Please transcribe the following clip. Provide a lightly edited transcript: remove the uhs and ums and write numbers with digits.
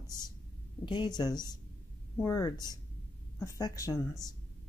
Gazes, words, affections.